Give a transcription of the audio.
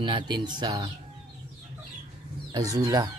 Natin sa Azolla.